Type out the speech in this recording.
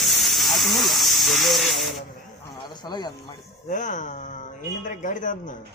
ಆಯ್ತು. ಅದ್ರ ಸಲುವಾಗಿ ಅದನ್ನ ಮಾಡಿ. ಏನಂದ್ರೆ ಗಾಡಿ ಅದನ್ನ.